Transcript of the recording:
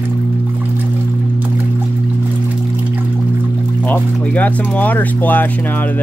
Oh, we got some water splashing out of